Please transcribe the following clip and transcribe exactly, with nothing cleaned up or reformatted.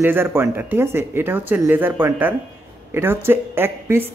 Laser pointer, ঠিক আছে? এটা হচ্ছে লেজার পয়েন্টার। এটা হচ্ছে এক পিস।